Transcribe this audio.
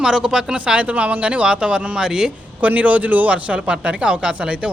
మరొక పక్కన సాయంత్రం అవ్వగానే వాతావరణం మారి కొన్ని రోజులు వర్షాలు పడటానికి అవకాశాలు అయితే.